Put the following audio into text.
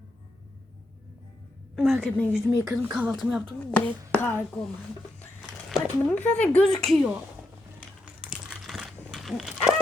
Merak etmeyin, yüzümü yıkadım, kahvaltımı yaptım. Direkt kargoma. Açmadım, zaten gözüküyor.